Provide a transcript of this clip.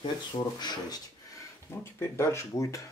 5,46. Ну, теперь дальше будет.